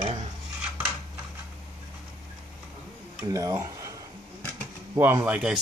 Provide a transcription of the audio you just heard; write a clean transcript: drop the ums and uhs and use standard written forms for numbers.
No. Well, like I